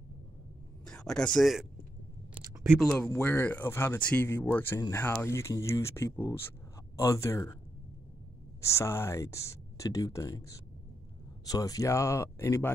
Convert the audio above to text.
Like I said, people are aware of how the TV works and how you can use people's other sides to do things. So if y'all, anybody